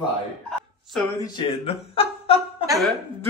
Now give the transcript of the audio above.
Vai. Stavo dicendo. 3,